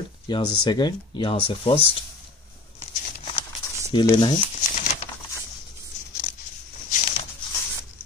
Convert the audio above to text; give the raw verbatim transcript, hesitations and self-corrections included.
यहाँ से सेकंड, यहाँ से फर्स्ट, ये लेना है।